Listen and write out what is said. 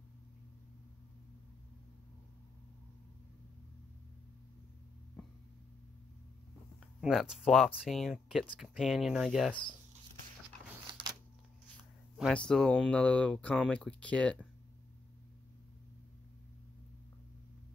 And that's Flopsy, Kit's companion, I guess. Nice little, another little comic with Kit.